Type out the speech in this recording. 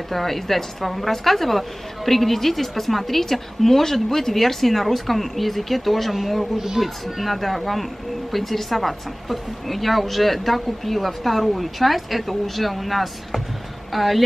Это издательство вам рассказывала. Приглядитесь, посмотрите. Может быть, версии на русском языке тоже могут быть. Надо вам поинтересоваться. Я уже докупила вторую часть. Это уже у нас.